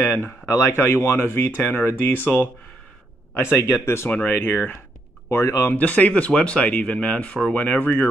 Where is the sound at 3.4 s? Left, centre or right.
Left.